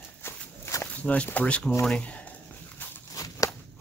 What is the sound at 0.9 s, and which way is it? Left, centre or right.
Speech, left.